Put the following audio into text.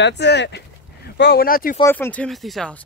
That's it. Bro, we're not too far from Timothy's house.